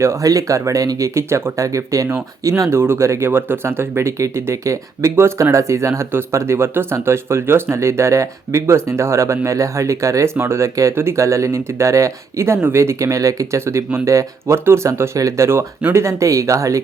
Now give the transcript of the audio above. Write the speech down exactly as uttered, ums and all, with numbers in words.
ಹಳ್ಳಿಕಾರ್ ಒಡೆಯನಿಗೆ ಕಿಚ್ಚ ಕೊಟ್ಟ ಗಿಫ್ಟ್ ಏನು? ಇನ್ನೊಂದು ಉಡುಗೊರೆಗೆ ವರ್ತೂರ್ ಸಂತೋಷ್ ಬೇಡಿಕೆ ಇಟ್ಟಿದ್ದೇಕೆ? Big boss Kannada season ಹತ್ತು ಸ್ಪರ್ಧಿ ವರ್ತೂರ್ ಸಂತೋಷ್ ಫುಲ್ ಜೋಶ್ನಲ್ಲಿದ್ದಾರೆ. ಬಿಗ್ ಬಾಸ್ನಿಂದ ಹೊರಬಂದ ಮೇಲೆ ಹಳ್ಳಿಕಾರ್ ರೇಸ್ ಮಾಡುವುದಕ್ಕೆ ತುದಿಗಾಲಲ್ಲಿ ನಿಂತಿದ್ದಾರೆ. ಇದನ್ನು ವೇದಿಕೆ ಮೇಲೆ ಕಿಚ್ಚ ಸುದೀಪ್ ಮುಂದೆ ವರ್ತೂರ್ ಸಂತೋಷ್ ಹೇಳಿದ್ದರು. ನುಡಿದಂತೆ ಈಗ ಹಳ್ಳಿ.